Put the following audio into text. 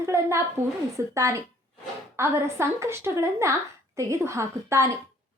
ಪೂರೈಸುತ್ತಾನೆ, ಅವರ ಸಂಕಷ್ಟಗಳನ್ನು ತೆಗೆದುಹಾಕುತ್ತಾನೆ.